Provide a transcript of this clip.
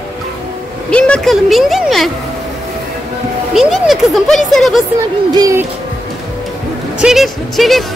Bin bakalım, bindin mi? Bindin mi kızım? Polis arabasına bindik. Çevir, çevir.